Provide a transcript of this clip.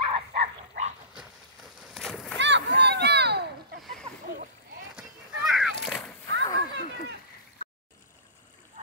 Go, go, go!